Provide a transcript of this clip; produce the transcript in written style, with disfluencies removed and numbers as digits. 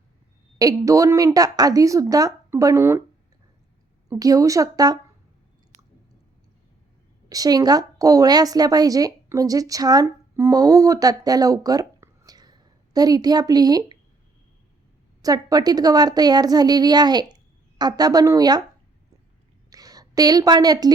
1-2 मिनटं आधीसुद्धा बनवून घेऊ शकता. शेंगा कोवळ्या असल्या पाहिजे, म्हणजे छान मऊ होतात त्या लवकर. तर इथे आपली ही चटपटीत गवार तयार झालेली आहे. आता बनवूया तेल पाण्यातली.